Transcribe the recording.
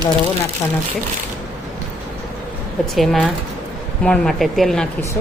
રવો નાખવાનો છે. પછી એમાં મોણ માટે તેલ નાખીશું.